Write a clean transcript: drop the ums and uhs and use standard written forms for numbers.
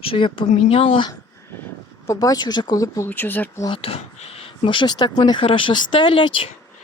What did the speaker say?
Що я поміняла. Побачу вже, коли получу зарплату. Бо щось так вони хорошо стелять.